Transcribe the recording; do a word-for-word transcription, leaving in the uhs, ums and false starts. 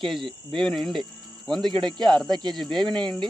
K G ಬೇವಿನ ಹಿಂಡಿ, ಒಂದು ಗಿಡಕ್ಕೆ ಅರ್ಧ ಕೆ ಜಿ ಬೇವಿನ ಹಿಂಡಿ.